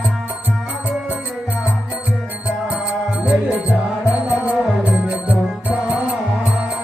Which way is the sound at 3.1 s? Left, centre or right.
Right.